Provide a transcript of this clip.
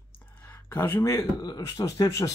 Kaži mi, što se tiče.